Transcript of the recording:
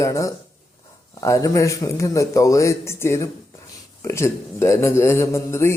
ആരും വിഷമിക്കേണ്ട, തുക എത്തിച്ചേരും. പക്ഷെ ധനകാര്യമന്ത്രി.